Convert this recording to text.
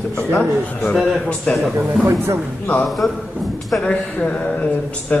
Prawda? Czterech. No to czterech.